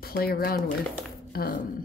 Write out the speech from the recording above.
play around with.